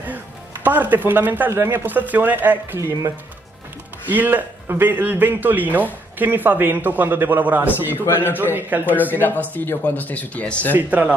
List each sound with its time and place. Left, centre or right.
0.7 s a man's voice: right
2.8 s speech: right
4.1 s a man's voice: right
9.2 s speech: left
10.9 s a man's voice: centre